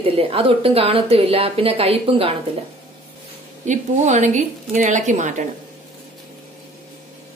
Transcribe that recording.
അതൊട്ടും കാണത്തുമില്ല, പിന്നെ കയ്പും കാണത്തില്ല. ഈ പൂവാണെങ്കിൽ ഇങ്ങനെ ഇളക്കി മാറ്റണം.